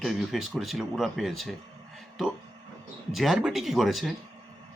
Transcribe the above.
Interview face করেছিল, ওরা পেয়েছে। তো জেআরবিটি কী করেছে?